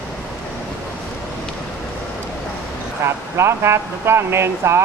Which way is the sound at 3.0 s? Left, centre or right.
Right.